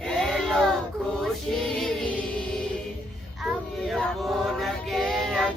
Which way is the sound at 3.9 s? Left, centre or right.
Centre.